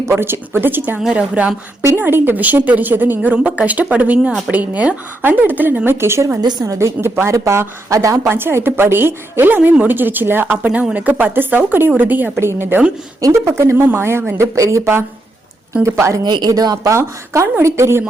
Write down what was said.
புதைச்சிட்டாங்க ரகுராம். பின்னாடி இந்த விஷயம் தெரிஞ்சது நீங்க ரொம்ப கஷ்டப்படுவீங்க அப்படின்னு அந்த இடத்துல நம்ம கிஷோர் வந்து சொன்னது, இங்க பாருப்பா, அதான் பஞ்சாயத்து படி எல்லாமே முடிஞ்சிருச்சுல, அப்பனா உனக்கு 10 சவுக்கடி உறுதி அப்படின்னதும் இந்த பக்கம் நம்ம மாயா வந்து பெரியப்பா இங்க பாருங்க, ஏதோ அப்பா கான்மொழி தெரியுமா.